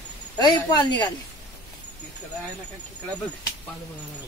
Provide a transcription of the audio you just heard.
अय, पाल निघाले. इकडं आहे ना का? इकडं बघ, पाल बघायला.